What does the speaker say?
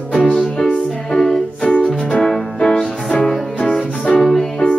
What she says. She's sick of losing soulmates.